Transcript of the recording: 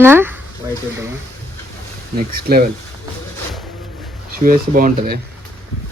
White వేద్దామా? Next level. Shoe వేస్తే బాగుంటుంది.